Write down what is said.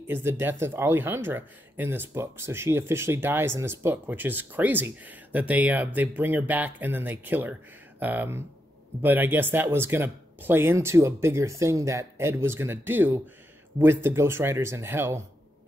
Is the death of Alejandra in this book. So she officially dies in this book, which is crazy that they bring her back and then they kill her. But I guess that was going to play into a bigger thing that Ed was going to do with the Ghost Riders in Hell.